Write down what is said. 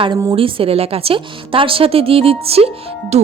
আর মুড়ি সেরেল্যাক আছে, তার সাথে দিয়ে দিচ্ছি দুধ।